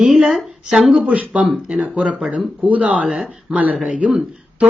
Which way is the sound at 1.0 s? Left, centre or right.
Right.